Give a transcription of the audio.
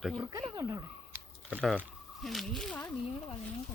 കുറുക്കനൊക്കെ ഉണ്ടോ അവിടെ? കേട്ടോ. നീ വാ, നീ കൂടെ വാ, നിങ്ങൾ.